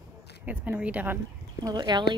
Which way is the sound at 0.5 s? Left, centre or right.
Centre.